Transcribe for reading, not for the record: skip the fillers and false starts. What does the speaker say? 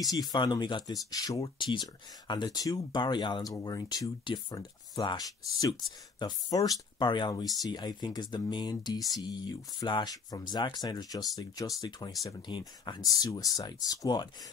DC FanDome, we got this short teaser, and the two Barry Allens were wearing two different Flash suits. The first Barry Allen we see, I think, is the main DCEU Flash from Zack Snyder's Justice League, Justice League 2017, and Suicide Squad.